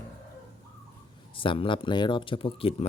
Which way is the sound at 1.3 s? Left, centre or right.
Left.